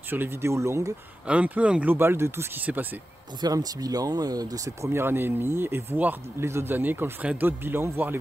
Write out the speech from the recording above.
Sur les vidéos longues, un peu un global de tout ce qui s'est passé. Pour faire un petit bilan de cette première année et demie et voir les autres années, quand je ferai d'autres bilans, voir.